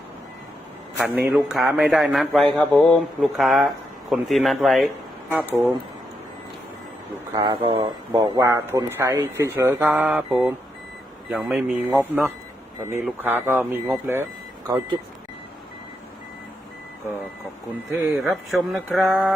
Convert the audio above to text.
คันนี้ลูกค้าไม่ได้นัดไว้ครับผม ลูกค้าคนที่นัดไว้ครับผม ลูกค้าก็บอกว่าทนใช้เฉยๆครับผม ยังไม่มีงบเนาะตอนนี้ลูกค้าก็มีงบแล้ว เขาจะ ก็ขอบคุณที่รับชมนะครับ